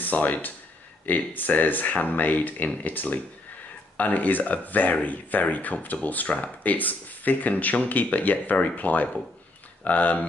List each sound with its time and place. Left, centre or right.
0.0 s speech: left